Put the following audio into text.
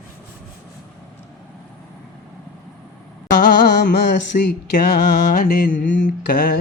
താമസിക്കാനെൻ.